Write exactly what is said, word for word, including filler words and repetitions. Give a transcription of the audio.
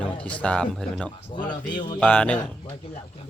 นูที่สามเพิ่นพี่น้อง ปลาหนึ่ง บ่กินเหล้ากิน